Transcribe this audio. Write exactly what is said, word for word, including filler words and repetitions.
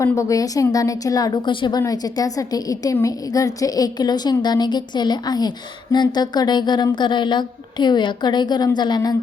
आपण बघूया शेंगदाण्याचे लाडू कसे बनवायचे. त्यासाठी इथे मी घरचे एक किलो शेंगदाणे घेतलेले आहे. नंतर कढई गरम करायला ठेवूया. कढई गरम झाल्यानंतर.